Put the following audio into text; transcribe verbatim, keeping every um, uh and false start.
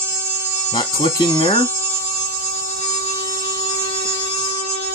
Not clicking there.